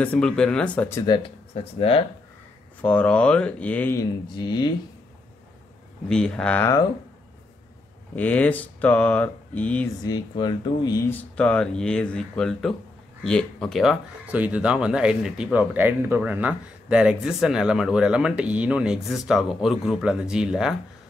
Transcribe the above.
இந்த சிம்பல் பேர் என்ன? Such that for all a in G we have a star E is equal to E star A is equal to A. ஓகேவா? So இதுதான் வந்து identity property. Identity property என்ன? There exist an element, ஒரு element ஈன்னு ஒன்று exist ஆகும் ஒரு குரூப்பில், அந்த ஜியில்.